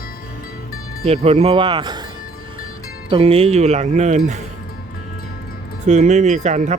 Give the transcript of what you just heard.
เหตุผลเพราะว่า ตรงนี้อยู่หลังเนิน คือไม่มีการทับ